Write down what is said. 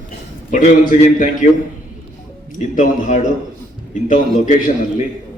ಭಟ್ರೆ, once again thank you. ಇಂಥ ಒಂದು ಹಾಡು, ಇಂಥ ಒಂದು ಲೊಕೇಶನಲ್ಲಿ.